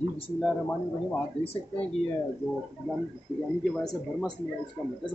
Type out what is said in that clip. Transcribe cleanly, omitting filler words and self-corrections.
जी बिस्मिल्लाहिर्रहमानिर्रहीम। आप देख सकते हैं कि ये जो तुग़यानी की वजह से बरमस में इसका मरकज़।